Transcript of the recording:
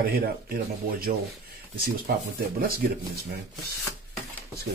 Hit up my boy Joel and see what's popping with that. But let's get up in this, man. Let's get.